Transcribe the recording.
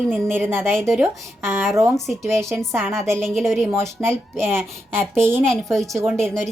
നിന്നിരുന്ന, അതായത് ഒരു റോങ് സിറ്റുവേഷൻസ് ആണ്, അതല്ലെങ്കിൽ ഒരു ഇമോഷണൽ പെയിൻ അനുഭവിച്ചു കൊണ്ടിരുന്ന ഒരു.